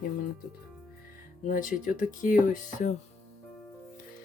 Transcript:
Є в мене тут. Значить, отакі ось.